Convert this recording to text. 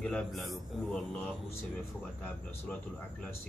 Bila a bɛ kulu wallahu sɛbɛn fo ka taa bila suratul akilasi.